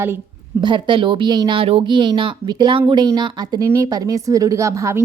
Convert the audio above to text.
భర్త లోబి అయినా, రోగి అయినా, వికలాంగుడైనా అతనినే పరమేశ్వరుడిగా భావించి.